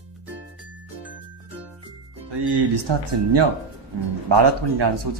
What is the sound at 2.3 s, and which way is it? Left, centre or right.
Speech, right.